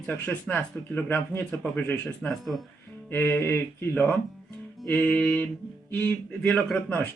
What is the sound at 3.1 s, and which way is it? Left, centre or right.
Speech, left.